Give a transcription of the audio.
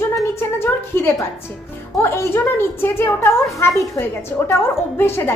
জন্য নিচ্ছে না যে ওর খিদে পাচ্ছে, ও এই জন্য নিচ্ছে যে ওটা ওর হ্যাবিট হয়ে গেছে, ওটা ওর অভ্যেসে।